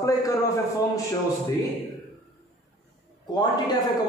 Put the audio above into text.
Supply curve of a firm shows the quantity of a